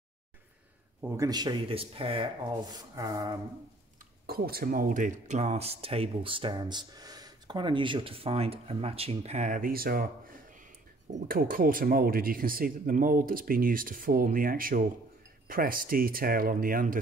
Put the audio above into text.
Well, we're going to show you this pair of quarter moulded glass table stands. It's quite unusual to find a matching pair. These are what we call quarter moulded. You can see that the mould that's been used to form the actual press detail on the.